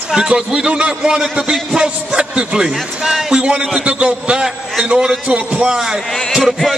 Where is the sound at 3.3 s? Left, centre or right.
Centre.